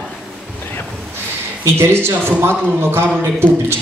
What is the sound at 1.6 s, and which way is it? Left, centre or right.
A woman's voice, right.